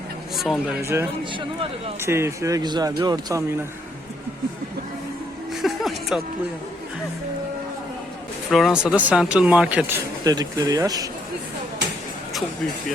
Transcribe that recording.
Son derece keyifli ve güzel bir ortam yine. Ay tatlı ya. Floransa'da Central Market dedikleri yer. Çok büyük bir yer.